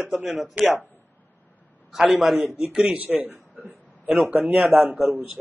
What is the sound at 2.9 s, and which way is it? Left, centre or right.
A man's voice, right.